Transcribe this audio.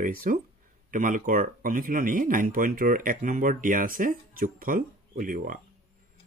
আহিছোঁ। তোমালোকৰ অনুশীলনী 9.2ৰ 1 নম্বৰত দিয়া আছে যোগফল উলিওৱা।